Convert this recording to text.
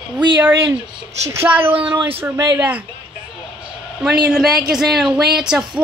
We are in Chicago, Illinois for Payback. Money in the Bank is in Atlanta, Florida.